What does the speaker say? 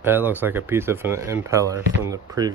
That looks like a piece of an impeller from the previous.